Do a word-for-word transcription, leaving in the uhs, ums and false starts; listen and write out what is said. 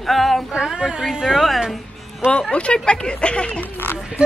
Um, current score three zero, and we'll, we'll check back in.